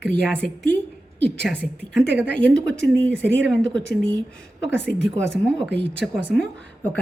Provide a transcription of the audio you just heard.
క్రియాశక్తి, ఇచ్ఛాశక్తి, అంతే కదా. ఎందుకు వచ్చింది శరీరం? ఎందుకు వచ్చింది? ఒక సిద్ధి కోసము, ఒక ఇచ్చ కోసము, ఒక